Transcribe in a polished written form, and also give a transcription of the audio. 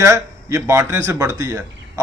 है, ये बांटने से बढ़ती है।